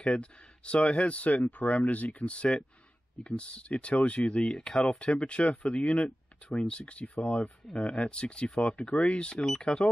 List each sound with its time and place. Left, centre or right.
0.0 s speech: left
9.3 s speech: centre